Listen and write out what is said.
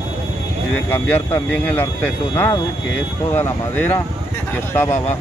Y de cambiar también el artesonado, que es toda la madera que estaba abajo.